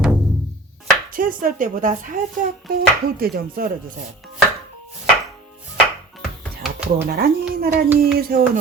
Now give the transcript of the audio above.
채 썰 때보다 살짝 더 굵게 좀 썰어주세요. 자, 앞으로 나란히 나란히 세워놓.